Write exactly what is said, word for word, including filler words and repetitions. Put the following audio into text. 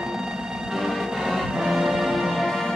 (no speech)